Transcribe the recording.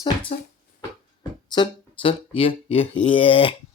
चल चल चल चल, ये ये ये.